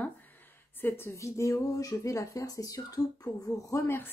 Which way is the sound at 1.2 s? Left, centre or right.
Left.